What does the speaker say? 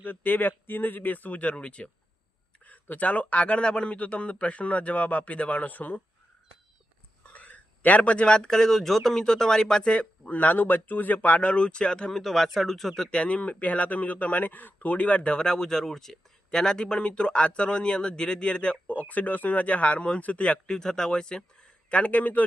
તે વ્યક્તિને જ બેસવું જરૂરી છે. તો ચાલો, આગળના પણ મિત્રો તમને પ્રશ્નના જવાબ આપી દેવાનો છું હું. ત્યાર પછી વાત કરીએ તો જો તો મિત્રો તમારી પાસે નાનું બચ્ચું છે, પાડરું છે અથવા મિત્રો વાછરડું છે, તો તેની પહેલાં તો મિત્રો તમારે થોડી વાર ધવરાવવું જરૂર છે. તેનાથી પણ મિત્રો આચરણની અંદર ધીરે ધીરે તે ઓક્સિટોસિનના જે હાર્મોન્સ છે તે એક્ટિવ થતા હોય છે, કારણ કે મિત્રો.